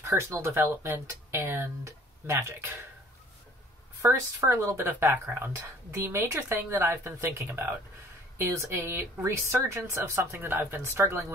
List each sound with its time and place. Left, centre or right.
0.0 s speech: right
4.0 s speech: right